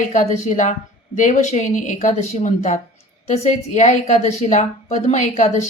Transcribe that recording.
एकादशीला देवशयनी एकादशी म्हणतात. तसेच या एकादशीला पद्म एकादशी.